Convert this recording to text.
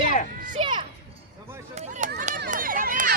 Ще!